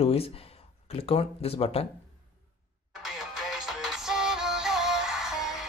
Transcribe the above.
Do is click on this button.